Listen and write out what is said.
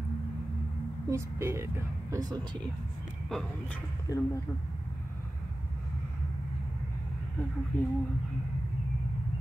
He's big, isn't he? Oh, I'm trying to get a better view of him.